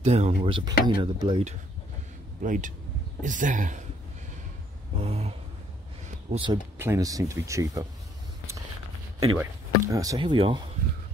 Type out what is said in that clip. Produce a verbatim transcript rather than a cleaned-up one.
Down, whereas a planer, the blade, blade is there. Uh, also, planers seem to be cheaper. Anyway, uh, so here we are.